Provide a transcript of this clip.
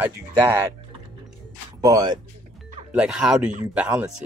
I do that, but like, how do you balance it?